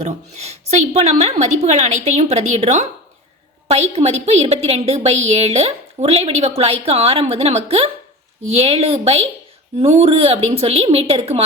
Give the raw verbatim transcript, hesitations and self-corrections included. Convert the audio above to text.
So இப்போ நம்ம மதிப்புகள் அனைத்தையும் பிரதியிடுறோம். பைக்கு மதிப்பு இருபத்தி ரெண்டு பை ஏழு. உருளை வடிவ குழாய்க்கு ஆரம் வந்து நமக்கு ஏழு பை நூறு அப்படின்னு சொல்லி மீட்டருக்கு.